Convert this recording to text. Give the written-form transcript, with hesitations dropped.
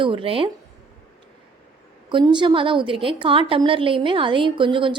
விட்றேன். கொஞ்சமாக தான் ஊற்றிருக்கேன். கால் டம்ளர்லேயுமே அதையும் கொஞ்சம் கொஞ்சம்.